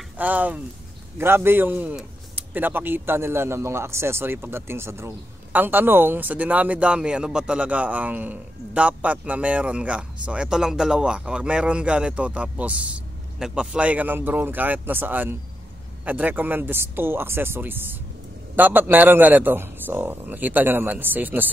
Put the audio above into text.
Grabe yung pinapakita nila ng mga accessory pagdating sa drone. Ang tanong, sa dinami-dami, ano ba talaga ang dapat na meron ka? So, ito lang dalawa. Kapag meron ka nito, tapos nagpa-fly ka ng drone kahit na saan, I'd recommend these two accessories. Dapat meron ka nito. So, nakita nyo naman, safe na safe.